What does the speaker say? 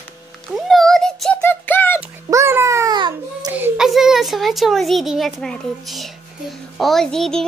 Nu, de ce căcat? Bună! Astăzi o să facem o zi din viața mea, deci o zi din